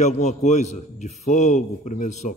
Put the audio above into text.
Alguma coisa, de fogo, primeiro socorro.